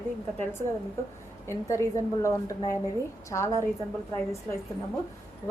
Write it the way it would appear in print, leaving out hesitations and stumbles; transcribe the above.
ఇంకా తెలుసు కదా మీకు ఎంత రీజనబుల్లో ఉంటున్నాయి అనేది. చాలా రీజనబుల్ ప్రైజెస్లో ఇస్తున్నాము.